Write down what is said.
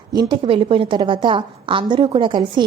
ఇంటికి వెళ్ళిపోయిన తర్వాత అందరూ కూడా కలిసి.